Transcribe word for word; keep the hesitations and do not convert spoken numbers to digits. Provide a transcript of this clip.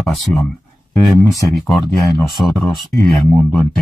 Pasión, ten misericordia de nosotros y del mundo entero.